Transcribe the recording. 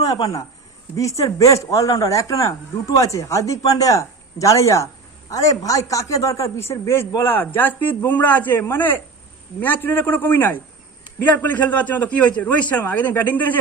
ব্যাপার না। বিশ্বের বেস্ট অলরাউন্ডার একটা না দুটো আছে, হার্দিক পান্ডিয়া, জাডেজা। আরে ভাই কাকে দরকার বিশ্বের বেস্ট বলার? জাসপ্রীত বুমরা আছে, মানে ম্যাচ উইনারের কোনো কমি নাই। বিরাট কোহলি খেলতে পারছে না তো কি হয়েছে? রোহিত শর্মা আগের দিন ব্যাটিং দেখেছে।